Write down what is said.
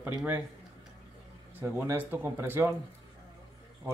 Oprime, según esto, con presión.